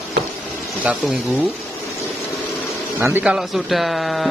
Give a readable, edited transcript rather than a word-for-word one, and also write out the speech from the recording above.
Kita tunggu. Nanti kalau sudah